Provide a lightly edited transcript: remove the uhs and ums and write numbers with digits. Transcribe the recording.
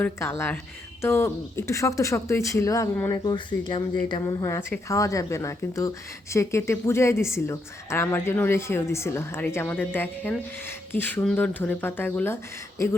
Colour. তো একটু শক্ত শক্তই ছিল, আমি মনে করছিলাম যে এটা মনে হয় আজকে খাওয়া যাবে না, কিন্তু সে কেটে পূজায় দিছিল আর আমার জন্য রেখেও দিছিল। আর এই যে আমাদের দেখেন কি সুন্দর ধনে পাতাগুলো, এগুলো।